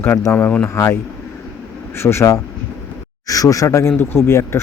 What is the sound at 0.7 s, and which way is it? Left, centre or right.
Speech, left.